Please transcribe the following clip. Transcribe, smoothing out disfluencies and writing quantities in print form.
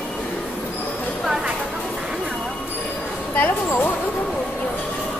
Thử coi lại coi có cái tả nào không. Tại lúc con ngủ ướt hết quần nhiều.